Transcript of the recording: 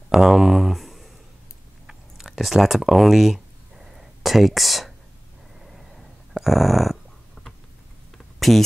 This laptop only takes P.